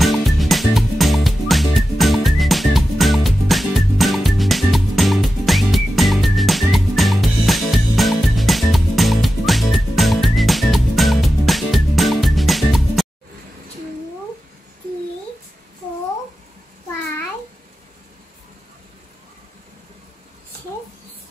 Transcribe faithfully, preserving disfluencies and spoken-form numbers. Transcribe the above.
Two, three, four, five, six.